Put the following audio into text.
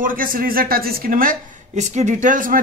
4K series है touch screen में। इसकी डिटेल्स मैं।